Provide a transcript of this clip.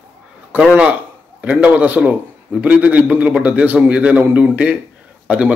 Corona రెండవ దశలో విపరీతంగా ఇబ్బందులు పడ్డ దేశం ఏదైనా ఉండి ఉంటే అది మన.